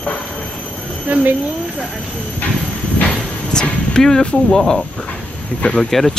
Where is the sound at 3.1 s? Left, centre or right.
Centre.